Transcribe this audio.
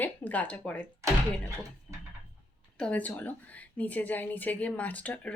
গাটা পরে ধুয়ে নেবো। তবে চলো নিচে যাই, নিচে গিয়ে মাছটা।